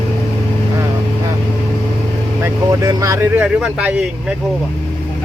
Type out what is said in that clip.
อ้าวอ้าว แมคโครเดินมาเรื่อยๆ หรือมันไปเองแมคโครบ่